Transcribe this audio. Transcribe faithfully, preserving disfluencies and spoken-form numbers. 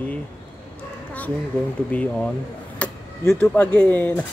Soon going to be on YouTube again.